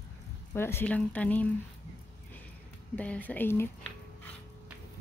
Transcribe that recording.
Wala silang tanim. Dahil sa init.